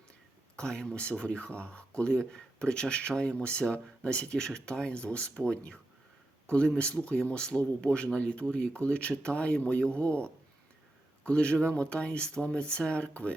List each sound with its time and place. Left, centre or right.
0.5 s speech: centre